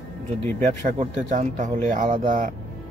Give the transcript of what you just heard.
যদি ব্যবসা করতে চান তাহলে আলাদা।